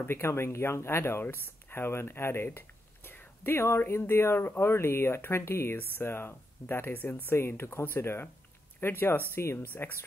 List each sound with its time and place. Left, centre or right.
0.0 s speech: left